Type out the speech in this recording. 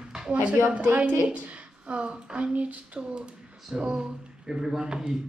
Have you One second, updated? I need to. So everyone here.